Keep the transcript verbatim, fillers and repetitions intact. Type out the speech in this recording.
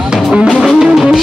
(no speech)